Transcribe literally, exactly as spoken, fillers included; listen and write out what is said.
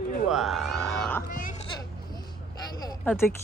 Wow. Ate.